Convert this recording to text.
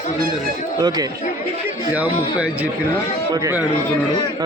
Surender Reddy. Okay. 35 చెప్పిన, 30 అడుగుతున్నాడు.